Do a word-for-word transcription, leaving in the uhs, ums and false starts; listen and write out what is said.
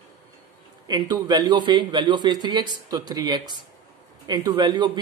Into value of a, value of a three x, तो three x into value of b.